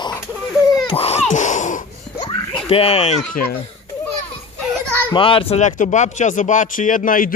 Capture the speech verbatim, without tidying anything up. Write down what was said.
Puch, puch. Pięknie. Marcel, jak to babcia zobaczy jedna i